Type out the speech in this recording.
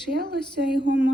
Лишилося, його.